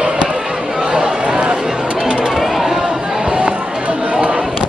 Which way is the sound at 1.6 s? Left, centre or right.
Right.